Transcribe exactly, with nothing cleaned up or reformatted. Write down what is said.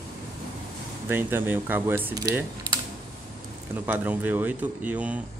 Vem também o cabo U S B, que é no padrão V oito, e um